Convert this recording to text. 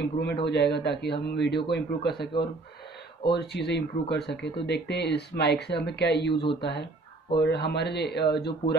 Improvement हो जाएगा, ताकि हम वीडियो को इम्प्रूव कर सकें और चीज़ें इम्प्रूव कर सकें। तो देखते हैं इस माइक से हमें क्या यूज़ होता है। और हमारे जो पूरा।